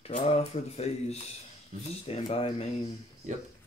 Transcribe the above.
Draw for the phase. Stand by main. Yep.